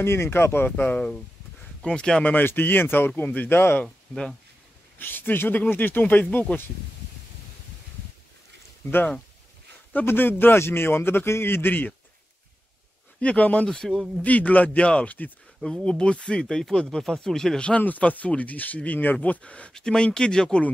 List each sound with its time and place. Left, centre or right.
0.0 s a man's voice: left; by 2.2 s centre
2.2 s a man's voice: left
4.1 s speech: centre
4.9 s a man's voice: left
10.0 s a man's voice: left
13.2 s speech: left
13.7 s speech: centre
14.2 s speech: left
17.8 s a man's voice: left